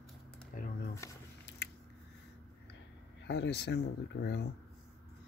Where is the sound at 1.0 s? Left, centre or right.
Centre.